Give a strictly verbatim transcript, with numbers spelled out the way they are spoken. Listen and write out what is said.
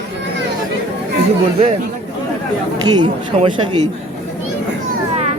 কিছু বলবে? কি সমস্যা কি?